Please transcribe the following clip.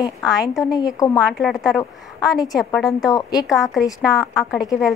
ఆయనతోనే ఎక్కువ మాట్లాడతారు అని చెప్పడంతో ఇక కృష్ణ అక్కడికి వెళ్తాడు.